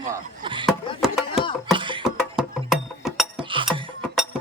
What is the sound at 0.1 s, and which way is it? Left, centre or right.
Speech, centre.